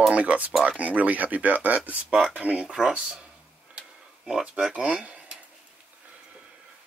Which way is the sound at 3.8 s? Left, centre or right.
Centre.